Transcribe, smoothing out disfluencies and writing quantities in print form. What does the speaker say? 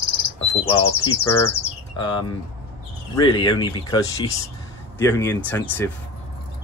I thought, well, I'll keep her, really only because she's the only intensive